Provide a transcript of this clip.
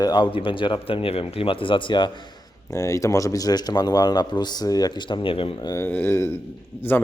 Audi będzie raptem, nie wiem, klimatyzacja i to może być, że jeszcze manualna plus jakieś tam, nie wiem, zamek.